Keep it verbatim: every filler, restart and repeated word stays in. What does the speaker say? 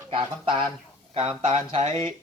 กากน้ำตาล กากน้ำตาลใช้